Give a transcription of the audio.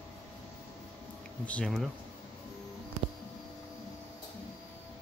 В землю.